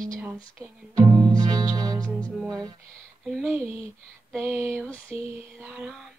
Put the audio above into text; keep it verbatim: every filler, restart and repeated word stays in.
Multitasking and doing some chores and some work, and maybe they will see that I'm.